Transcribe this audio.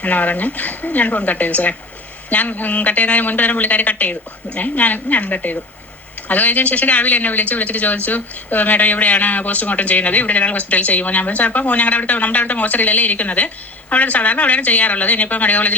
എന്ന് പറഞ്ഞ് ഞാൻ ഫോൺ കട്ട് ചെയ്തു സാറേ. ഞാൻ കട്ട് ചെയ്യുന്നതിന് മുൻപ് തന്നെ പുള്ളിക്കാരി കട്ട് ചെയ്തു. പിന്നെ ഞാൻ കട്ട് ചെയ്തു. അത് കഴിഞ്ഞതിന് ശേഷം രാവിലെ എന്നെ വിളിച്ചിട്ട് ചോദിച്ചു, മേഡം എവിടെയാണ് പോസ്റ്റ്മോർട്ടം ചെയ്യുന്നത്, ഇവിടെ ജനറൽ ഹോസ്പിറ്റലിൽ ചെയ്യുമോ? ഞാൻ പറഞ്ഞു, സാർ ഇപ്പോൾ ഞങ്ങളുടെ അവിടുത്തെ നമ്മുടെ അവിടുത്തെ മോർച്ചറിയിലല്ലേ ഇരിക്കുന്നത്, അവിടെ സാധാരണ അവിടെയാണ് ചെയ്യാറുള്ളത്, ഇനിയിപ്പോൾ മെഡിക്കൽ കോളേജിൽ.